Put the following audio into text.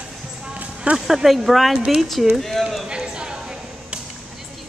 I think Brian beat you. Yeah, a little bit.